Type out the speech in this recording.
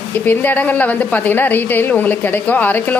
இப்போ இந்த இடங்கள்ல வந்து பார்த்தீங்கன்னா ரீட்டைல் உங்களுக்கு கிடைக்கும். அரை கிலோ.